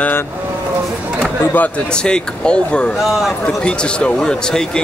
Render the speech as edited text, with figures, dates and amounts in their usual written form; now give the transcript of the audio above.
Man, we about to take over the pizza store. We are taking